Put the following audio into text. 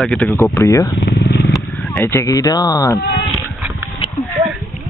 Kita ke Kopri ya. Check it out.